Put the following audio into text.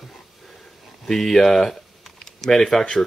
The manufacturer